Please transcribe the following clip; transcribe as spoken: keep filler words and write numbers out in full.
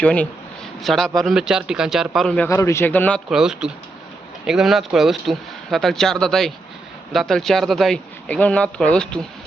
आणि सडा पारुंब्या चार ठिकाण चार पारुंब्या खारोडीची एकदम नातखोळा वस्तू, एकदम नातखोळा वस्तू. दाताला चार दात आहे, दाताला चार दात आहे, एकदम नातखोळा वस्तू.